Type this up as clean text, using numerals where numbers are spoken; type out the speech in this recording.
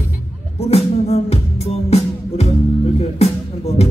모르겠지만 한번 우리가 이렇게 한번.